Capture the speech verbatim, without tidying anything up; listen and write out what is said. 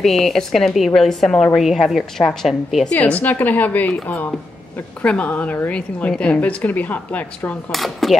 Be, it's gonna be really similar where you have your extraction via steam. Yeah, it's not gonna have a, um, a crema on it or anything like that, but it's gonna be hot, black, strong coffee. Yeah.